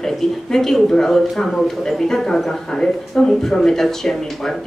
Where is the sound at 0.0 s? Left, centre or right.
Centre.